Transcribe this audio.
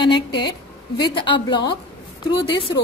Connected with a block through this rope.